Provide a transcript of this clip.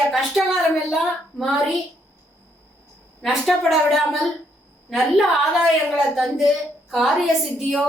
கஷ்டகாலம் எல்லாம் மாறி நஷ்டப்பட விடாமல் நல்ல ஆதாயங்களை தந்து காரிய சித்தியோ.